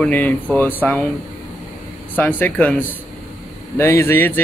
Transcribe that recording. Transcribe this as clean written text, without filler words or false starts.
For some seconds, then it's easy.